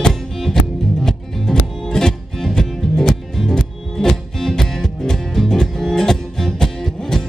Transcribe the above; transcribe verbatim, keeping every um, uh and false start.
(no speech)